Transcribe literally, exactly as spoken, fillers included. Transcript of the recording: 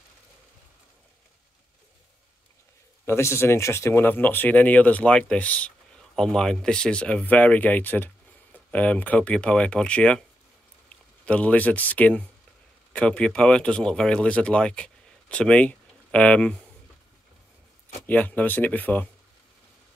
Now this is an interesting one. I've not seen any others like this online. This is a variegated um, Copiapoa hypogaea. The lizard skin Copiapoa doesn't look very lizard-like to me. Um, yeah, never seen it before.